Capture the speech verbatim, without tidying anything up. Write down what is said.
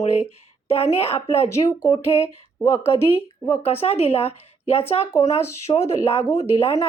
त्याने आपला जीव कोठे व कधी व कसा दिला याचा कोणास शोध लागू दिला नाही.